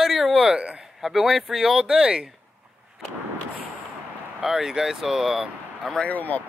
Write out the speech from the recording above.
Ready or what? I've been waiting for you all day. All right, you guys, so I'm right here with my